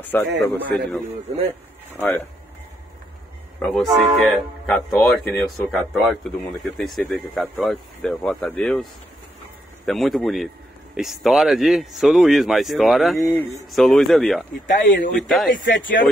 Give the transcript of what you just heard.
Passagem para você de novo. Né? Olha, para você que é católico, que nem eu sou católico, todo mundo aqui eu tenho certeza que é católico, devoto a Deus. É muito bonito. História de São Luís, mas história São Luís ali, ó. E tá aí, 87 anos.